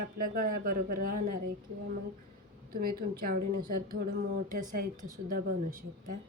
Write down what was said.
आपल्या गळ्याबरोबर राहणार आहे किंवा मग तुम्ही तुमच्या आवडीनुसार थोडं मोठ्या साईजचंसुद्धा बनवू शकता.